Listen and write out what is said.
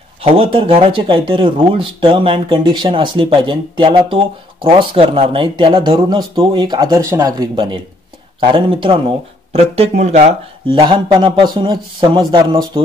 हवं तर घराचे काहीतरी rules, term and condition असले पाहिजे, त्याला तो क्रॉस करणार नाही, त्याला धरूनच तो एक आदर्श नागरिक बनेल. कारण मित्रांनो, प्रत्येक मुलगा लहानपणापासूनच समजदार नसतो.